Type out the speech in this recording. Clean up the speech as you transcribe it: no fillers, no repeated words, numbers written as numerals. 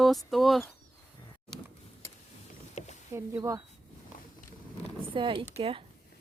Stor. เห็นอยู่บ่ Ser ikke.